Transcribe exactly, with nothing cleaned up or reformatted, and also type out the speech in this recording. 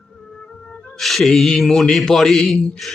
সেই মনে পড়ে।